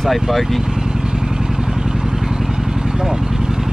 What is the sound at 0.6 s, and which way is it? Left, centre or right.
Vehicle, centre.